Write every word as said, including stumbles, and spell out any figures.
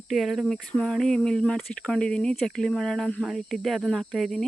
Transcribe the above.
ಎರಡು ಮಿಕ್ಸ್ ಮಾಡಿ ಮಿಲ್ ಮಾಡಿಸಿಟ್ಕೊಂಡಿದ್ದೀನಿ. ಚಕ್ಲಿ ಮಾಡೋಣ ಅಂತ ಮಾಡಿಟ್ಟಿದ್ದೆ, ಅದನ್ನು ಹಾಕ್ತಾಯಿದ್ದೀನಿ.